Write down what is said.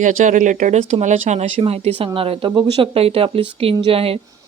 ह्याच्या रिलेटेडच तुम्हाला छान अशी माहिती सांगणार आहे. तर बघू शकता, इथे आपली स्किन जी आहे.